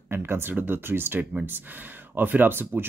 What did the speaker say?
and consider the three statements. और फिर आपसे पूछा।